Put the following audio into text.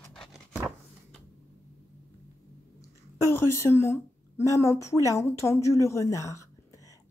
Heureusement, Maman Poule a entendu le renard.